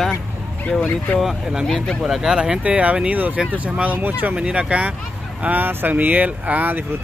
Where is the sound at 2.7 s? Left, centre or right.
Right.